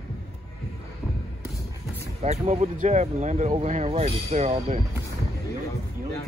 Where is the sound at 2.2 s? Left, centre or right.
Right.